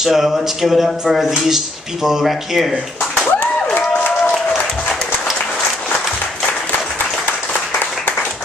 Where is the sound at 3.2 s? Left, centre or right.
Left.